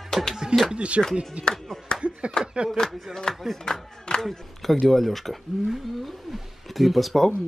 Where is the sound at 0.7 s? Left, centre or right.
Right.